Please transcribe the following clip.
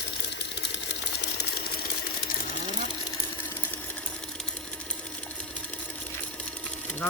เอาละครับ